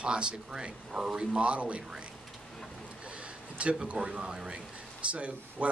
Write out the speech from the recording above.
Classic ring or a remodeling ring, a typical remodeling ring. So what